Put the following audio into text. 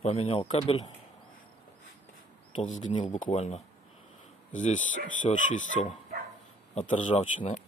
Поменял кабель, тот сгнил буквально. Здесь все очистил от ржавчины.